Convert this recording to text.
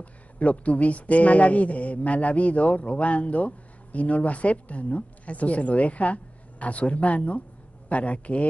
Lo obtuviste mal habido, robando, y no lo acepta, ¿no? Entonces lo deja a su hermano para que